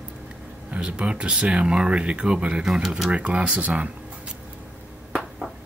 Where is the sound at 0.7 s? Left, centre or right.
Centre.